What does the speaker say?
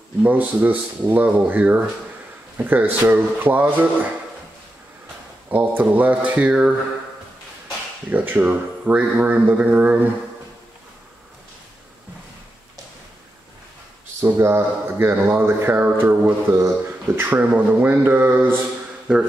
Most of this level here. Okay, so closet off to the left here. You got your great room, living room. Still got, again, a lot of the character with the trim on the windows. There